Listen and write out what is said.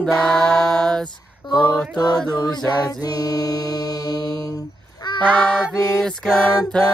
Por todo o jardim, aves cantando.